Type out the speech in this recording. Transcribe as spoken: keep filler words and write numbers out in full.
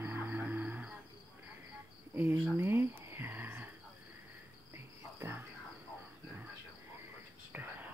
Nah, ini ya, ini kita. Nah, udah.